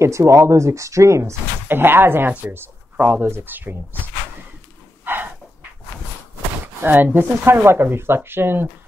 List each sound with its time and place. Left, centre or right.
0.0 s speech: right
1.7 s speech: right
5.0 s dog: right
6.8 s speech: right